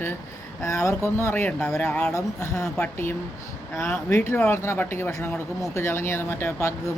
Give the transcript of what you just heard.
അവർക്കൊന്നും അറിയണ്ട. അവർ ആടും പട്ടിയും, വീട്ടിൽ വളർത്തുന്ന പട്ടിക്ക് ഭക്ഷണം കൊടുക്കും. മൂക്ക് ചളങ്ങിയത് മറ്റേ പഗ്ഗും.